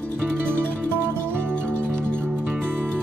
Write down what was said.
(no speech)